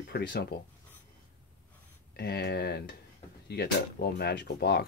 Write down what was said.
Pretty simple. And you get that little magical box.